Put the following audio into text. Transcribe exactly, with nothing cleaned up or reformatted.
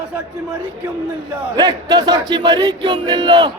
സാക്ഷി മരിക്കുന്നില്ല. രക്തസാക്ഷി മരിക്കുന്നില്ല.